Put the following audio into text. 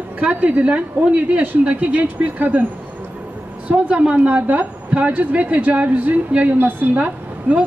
Katledilen 17 yaşındaki genç bir kadın. Son zamanlarda taciz ve tecavüzün yayılmasında rol